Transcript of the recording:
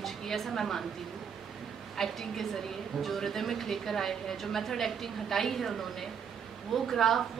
की, ऐसा मैं मानती हूँ। एक्टिंग के ज़रिए जो रिदमिक लेकर आए हैं, जो मेथड एक्टिंग हटाई है उन्होंने, वो ग्राफ।